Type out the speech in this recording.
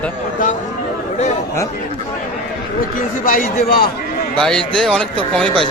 হ্যাঁ, কিনছি 22 দেবা। 22 দিয়ে অনেক তো কমই পাইছে।